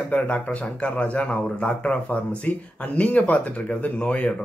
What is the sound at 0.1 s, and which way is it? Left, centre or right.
Speech, left.